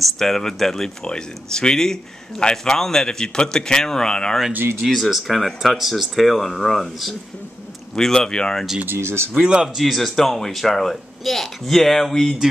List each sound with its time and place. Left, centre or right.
0.0 s speech: centre
4.8 s speech: centre
8.8 s speech: right
9.3 s speech: centre
9.8 s speech: centre